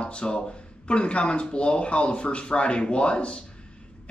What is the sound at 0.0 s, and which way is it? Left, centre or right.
Speech, left.